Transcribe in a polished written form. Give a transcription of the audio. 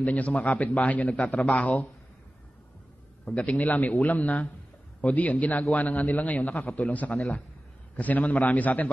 Nyo sa mga kapitbahay nyo nagtatrabaho. Pagdating nila, may ulam na. O di yun, ginagawa na nga nila ngayon, nakakatulong sa kanila. Kasi naman marami sa atin,